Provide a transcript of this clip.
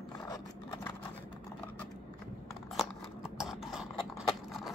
(no speech)